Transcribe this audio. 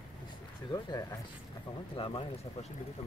C'est drôle qu'elle comprend que la mère elle s'approchait le bébé comme.